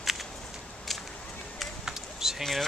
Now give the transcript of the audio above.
Just hanging out.